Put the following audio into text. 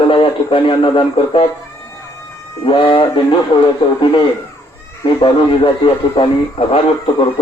या ठिकाणी अन्नदान करतात. या दिंडी सोहळ्याच्या वतीने मी बालूजीजाचे या ठिकाणी आभार व्यक्त करतो.